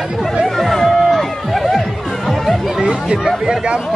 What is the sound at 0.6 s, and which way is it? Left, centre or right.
Music, centre.